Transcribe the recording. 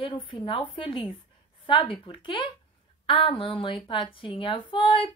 Um final feliz. Sabe por quê? A mamãe Patinha foi.